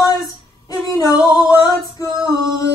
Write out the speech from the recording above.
If you know what's good.